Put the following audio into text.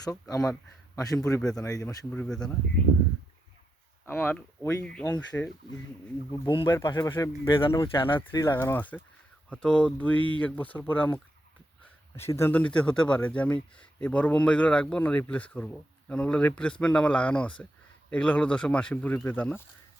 দর্শক, আমার মাসিমপুরি বেদানা, এই যে মাসিমপুরি বেদানা, আমার ওই অংশে বোম্বাইয়ের পাশে পাশে বেদানা এবং চায়না 3 লাগানো আছে। হয়তো 2-1 বছর পরে আমাকে সিদ্ধান্ত নিতে হতে পারে যে আমি এই বড় বোম্বাইগুলো রাখবো না রিপ্লেস করবো, কারণ ওগুলো রিপ্লেসমেন্ট আমার লাগানো আছে। এগুলো হলো দর্শক মাসিমপুরি বেদানা।